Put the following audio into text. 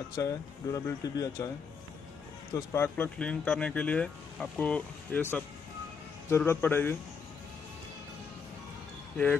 अच्छा है, ड्यूरेबिलिटी भी अच्छा है। तो spark plug clean करने के लिए आपको ये सब ज़रूरत पड़ेगी। ये।